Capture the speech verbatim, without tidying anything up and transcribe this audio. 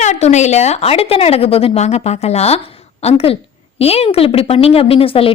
துணையில அடுத்து நடக்க போகுதுன்னு வாங்க பார்க்கலாம். அங்கிள், ஏன் அங்கிள் இப்படி பண்ணீங்க அப்படின்னு சொல்லி.